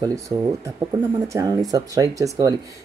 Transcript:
So తప్పకుండా మన ఛానల్ని సబ్స్క్రైబ్ చేసుకోవాలి.